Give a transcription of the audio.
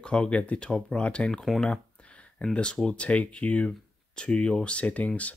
Cog at the top right hand corner, and this will take you to your settings